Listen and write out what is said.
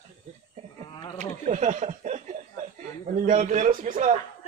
Meninggal virus geus lah.